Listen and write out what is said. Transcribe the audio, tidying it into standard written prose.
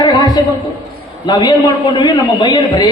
ಹಾಸ್ಯ ಬಂತು. ನಾವೇನ್ ಮಾಡ್ಕೊಂಡ್ವಿ, ನಮ್ಮ ಮೈಯಲ್ಲಿ ಬರೇ.